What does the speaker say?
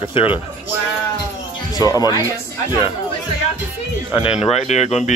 A theater. Wow. So I'm on, yeah. And then right there going to be.